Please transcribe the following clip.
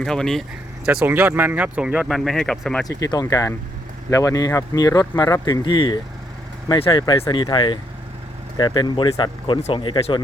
ครับวันนี้จะส่งยอดมันครับส่งยอดมันไปให้กับสมาชิกที่ต้องการ แล้ววันนี้ครับมีรถมารับถึงที่ ไม่ใช่ไปรษณีย์ไทย แต่เป็นบริษัทขนส่งเอกชน